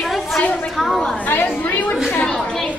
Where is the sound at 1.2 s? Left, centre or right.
Left.